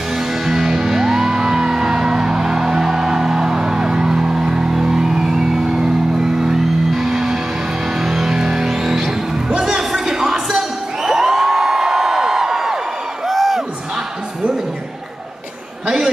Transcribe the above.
Wasn't that freaking awesome? It is hot. It's warm in here. How you